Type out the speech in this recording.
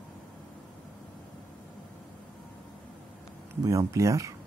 Voy a ampliar.